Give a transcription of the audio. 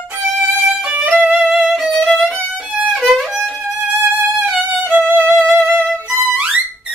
(no speech)